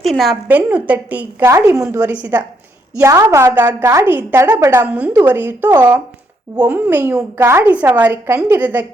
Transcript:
ಎತ್ತಿನ ಬೆನ್ನು ತಟ್ಟಿ ಗಾಡಿ ಮುಂದುವರಿಸಿದ. ಯಾವಾಗ ಗಾಡಿ ದಡಬಡ ಮುಂದುವರಿಯಿತೋ, ಒಮ್ಮೆಯೂ ಗಾಡಿ ಸವಾರಿ ಕಂಡಿರದ.